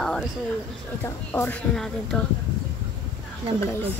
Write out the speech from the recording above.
Oras na guys. Ito, oras na natin to. Ito, guys.